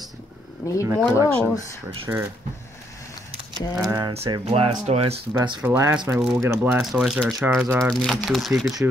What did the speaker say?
Need more of those. For sure. Okay. And save Blastoise, the best for last. Maybe we'll get a Blastoise or a Charizard, Mewtwo, Pikachu,